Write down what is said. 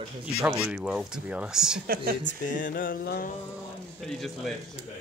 You probably will, to be honest. It's been a long... You just left.